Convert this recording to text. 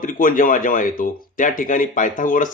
त्रिकोण जेव्हा जेव्हा येतो, त्या ठिकाणी पायथागोरस.